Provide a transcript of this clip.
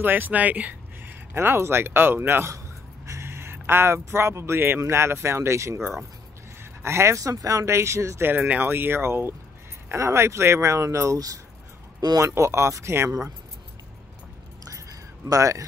Last night, and I was like, oh no, I probably am not a foundation girl. I have some foundations that are now a year old, and I might play around on those on or off camera. But